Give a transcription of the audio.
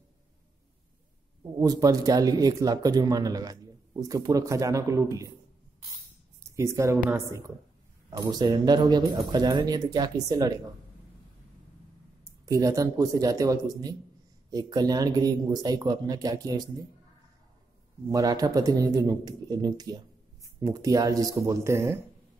उस पर क्या 1 लाख का जुर्माना लगा दिया, उसके पूरा खजाना को लूट लिया। किसका? रघुनाथ सिंह को। अब वो सरेंडर हो गया भाई, अब खजाना नहीं है तो क्या किससे लड़ेगा। फिर रतनपुर से जाते वक्त उसने एक कल्याणगिरी गोसाई को अपना क्या किया, उसने मराठा प्रतिनिधित्व नियुक्त किया, मुख्तियार जिसको बोलते हैं।